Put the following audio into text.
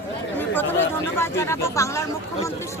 আমি প্রথমে ধন্যবাদ জানাবো বাংলার মুখ্যমন্ত্রী।